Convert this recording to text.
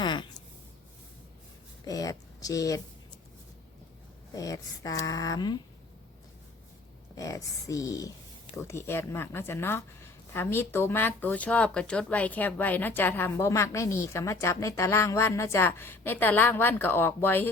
87 83 84 ตัวที่แอดมักเนาะจ้ะเนาะ ถ้ามีตัวมักตัวชอบก็จดไว้แคปไว้เนาะจ้ะ ถ้าบ่มักในนี้ก็มาจับในตารางวันเนาะจ้ะ ในตารางวันก็ออกบ่อย